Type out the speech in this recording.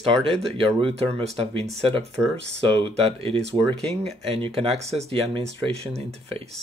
Started, your router must have been set up first so that it is working and you can access the administration interface.